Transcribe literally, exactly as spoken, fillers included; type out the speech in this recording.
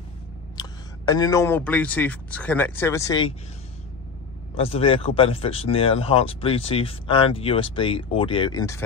And your normal Bluetooth connectivity, as the vehicle benefits from the enhanced Bluetooth and U S B audio interface.